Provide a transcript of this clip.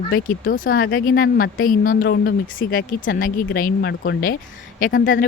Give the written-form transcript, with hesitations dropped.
ರುಬ್ಬಬೇಕಿತ್ತು. So ಹಾಗಾಗಿ ನಾನು ಮತ್ತೆ ಇನ್ನೊಂದು ರೌಂಡು ಮಿಕ್ಸಿಗೆ ಹಾಕಿ ಚೆನ್ನಾಗಿ ಗ್ರೈಂಡ್ ಮಾಡಿಕೊಂಡೆ. ಯಾಕಂತಂದರೆ.